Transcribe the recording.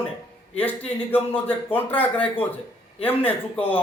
ST નિગમનો જે contract રાખ્યો છે એમને ચૂકવવા.